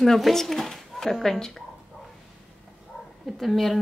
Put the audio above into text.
Кнопочка. Стаканчик. Это мерный.